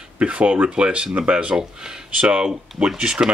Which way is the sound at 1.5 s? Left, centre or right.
Right.